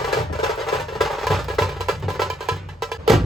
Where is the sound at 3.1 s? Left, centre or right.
Centre.